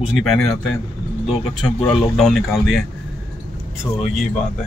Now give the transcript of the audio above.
कुछ नहीं पहने जाते हैं, दो कच्छों में पूरा लॉकडाउन निकाल दिए। तो ये बात है।